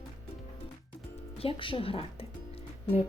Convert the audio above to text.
Як же грати?